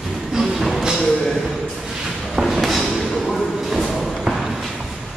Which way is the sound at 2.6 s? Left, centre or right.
Centre.